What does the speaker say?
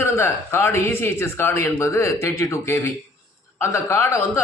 இருந்த card ECHS card என்பது 32 KB. அந்த கார்டை வந்து